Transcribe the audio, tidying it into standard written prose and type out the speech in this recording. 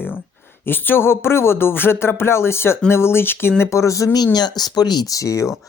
І з цього приводу вже траплялися невеличкі непорозуміння з поліцією.